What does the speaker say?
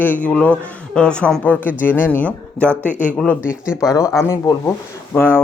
এইগুলো সম্পর্কে জেনে নিও, যাতে এগুলো দেখতে পারো। আমি বলবো।